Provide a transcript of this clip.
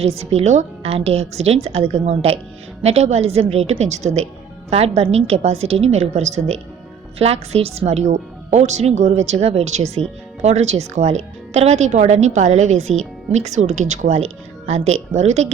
రెసిపీలో anti oxidants అధికంగా ఉంటాయి. Metabolism rate పెంచుతుంది. ఫ్యాట్ బర్నింగ్ కెపాసిటీని మెరుగుపరుస్తుంది. ఫ్లాక్స్ సీడ్స్ మరియు ఓట్స్ను గోరువెచ్చగా వేడి చేసి పౌడర్ చేసుకోవాలి. తర్వాత ఈ పౌడర్ని పాలలో వేసి మిక్స్ ఉడికించుకోవాలి. అంతే, బరువు.